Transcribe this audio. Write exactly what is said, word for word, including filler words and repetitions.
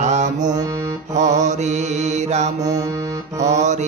Ram Hare Ram Hare.